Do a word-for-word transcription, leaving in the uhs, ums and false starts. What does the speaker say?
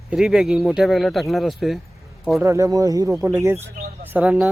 रिबॅगिंग मोठ्या बॅगला टाकणार असतोय. ऑर्डर आल्यामुळे ही रोपं लगेच सरांना.